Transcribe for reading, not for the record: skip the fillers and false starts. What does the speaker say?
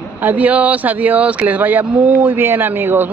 Adiós, adiós, que les vaya muy bien, amigos.